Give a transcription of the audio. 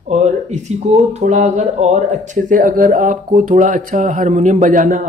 और इसी को थोड़ा अगर और अच्छे से, अगर आपको थोड़ा अच्छा हारमोनियम बजाना।